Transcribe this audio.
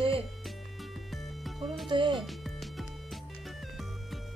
돼. 버려도 돼.